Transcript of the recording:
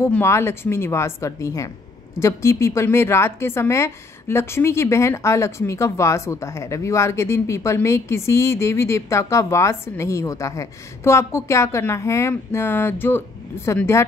वो माँ लक्ष्मी निवास करती हैं, जबकि पीपल में रात के समय लक्ष्मी की बहन अलक्ष्मी का वास होता है। रविवार के दिन पीपल में किसी देवी देवता का वास नहीं होता है। तो आपको क्या करना है, जो संध्या